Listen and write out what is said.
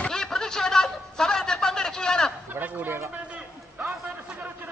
ഈ പ്രതിഷേധ സമരത്തിൽ പങ്കെടുക്കുകയാണ്. ഇവിടെ കൂടിയേക്കാം.